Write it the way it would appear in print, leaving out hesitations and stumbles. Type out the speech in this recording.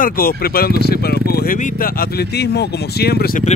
Marcos preparándose para los Juegos Evita, atletismo, como siempre, se